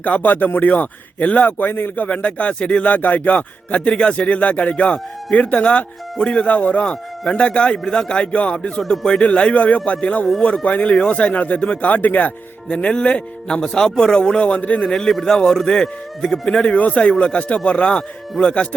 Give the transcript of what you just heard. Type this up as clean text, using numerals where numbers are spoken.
காப்பாற்ற முடியும். எல்லா குழந்தைங்களுக்கும் வெண்டைக்காய் செடியில் தான் காய்க்கும், கத்திரிக்காய் செடியில் தான் கிடைக்கும், பீர்த்தங்காய் கொடியில் தான் வரும், வெண்டைக்காய் இப்படி தான் காய்க்கும் அப்படின்னு சொல்லிட்டு போயிட்டு லைவாகவே பார்த்தீங்கன்னா ஒவ்வொரு குழந்தைங்களும் விவசாய நிலத்தை எடுத்துமே காட்டுங்க. இந்த நெல் நம்ம சாப்பிட்ற உணவு வந்துட்டு இந்த நெல் இப்படி தான் வருது, இதுக்கு பின்னாடி விவசாயி இவ்வளோ கஷ்டப்படுறான், இவ்வளோ கஷ்டம்.